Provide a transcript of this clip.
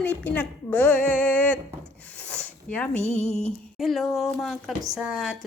Pinakbet. Yummy. Hello mga kabsat.